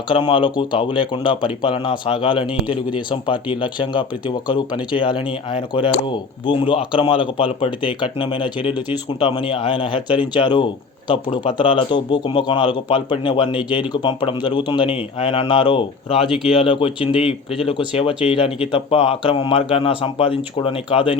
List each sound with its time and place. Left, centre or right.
0.1 s speech: left
16.2 s speech: centre
16.5 s speech: left
17.2 s speech: centre
18.3 s speech: left